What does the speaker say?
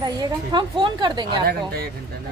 रहिएगा, हम फोन कर देंगे आपको। आधा घंटा एक घंटा ना।